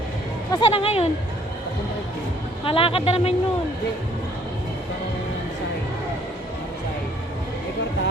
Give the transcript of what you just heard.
Nasaan na ngayon? Malakad na naman yun. Hindi. Parang side. Side. Eh, kwarta.